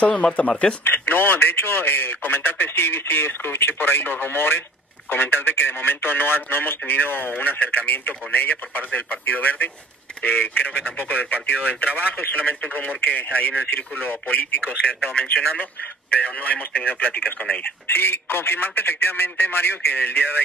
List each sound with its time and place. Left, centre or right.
0.0 s speech: left
0.8 s a man's voice: left
17.8 s speech: left